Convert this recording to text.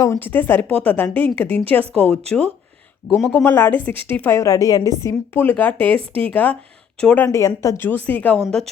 ఉంచితే సరిపోతుందండి. ఇంకా దించేసుకోవచ్చు. గుమగుమలాడి 65 రెడీ అండి. సింపుల్గా టేస్టీగా చూడండి ఎంత జ్యూసీగా ఉందో.